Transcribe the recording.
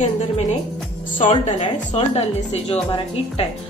अंदर मैंने सॉल्ट डाला है। सॉल्ट डालने से जो हमारा हीट है।